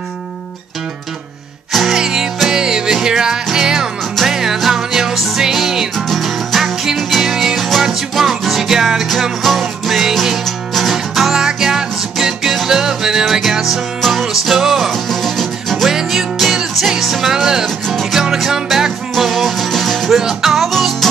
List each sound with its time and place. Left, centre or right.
1.7 s music: centre
10.4 s music: centre
14.9 s music: centre
20.2 s music: centre